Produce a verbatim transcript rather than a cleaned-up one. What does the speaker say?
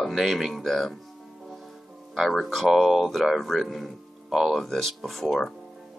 Naming them, I recall that I've written all of this before.